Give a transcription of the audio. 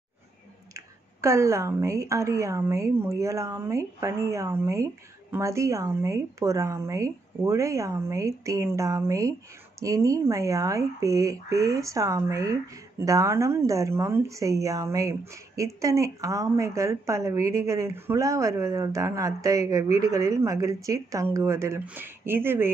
கல்லாமை, அறியாமை, முயலாமை, பணியாமை, மதியாமை, பொறாமை, உழையாமை, தீண்டாமை, இனிமையாய்ப் பேசாமை, தானம் தர்மம் செய்யாமை. இத்தனை ஆமைகள் பல வீடுகளில் உலா வருவதால்தான் அத்தகைய வீடுகளில் மகிழ்ச்சி தங்குவதில்லை. இதுவே.